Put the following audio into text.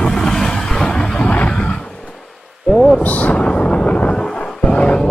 Oops.